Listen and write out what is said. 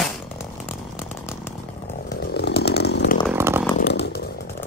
(no speech)